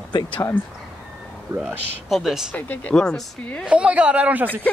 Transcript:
Big time. Rush. Hold this. Arms. Oh my god, I don't trust you.